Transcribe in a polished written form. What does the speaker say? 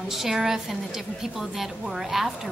Sheriff and the different people that were after.